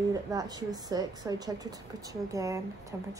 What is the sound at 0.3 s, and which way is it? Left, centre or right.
Speech, centre.